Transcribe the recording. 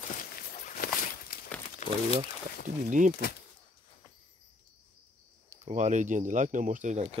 Aí, ó, tá tudo limpo. Varedinha de lá que eu mostrei naquela.